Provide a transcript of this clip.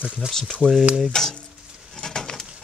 Breaking up some twigs.